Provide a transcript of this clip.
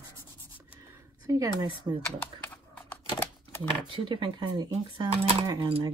So you got a nice smooth look. You got two different kind of inks on there, and they're